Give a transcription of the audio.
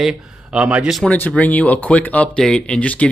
I just wanted to bring you a quick update and just give